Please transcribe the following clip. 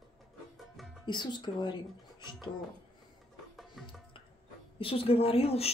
Иисус говорил,